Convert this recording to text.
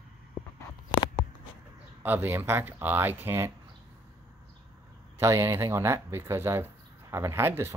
Of the impact, I can't tell you anything on that because I haven't had this